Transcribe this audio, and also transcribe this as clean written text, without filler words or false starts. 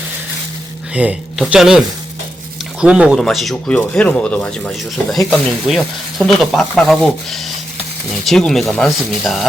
예, 덕자는 구워 먹어도 맛이 좋고요. 회로 먹어도 맛이 좋습니다. 횟감용이고요. 선도도 빡빡하고, 네, 재구매가 많습니다.